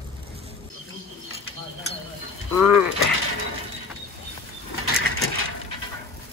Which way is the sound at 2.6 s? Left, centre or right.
Left.